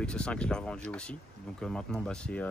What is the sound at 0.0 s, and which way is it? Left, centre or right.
Speech, centre.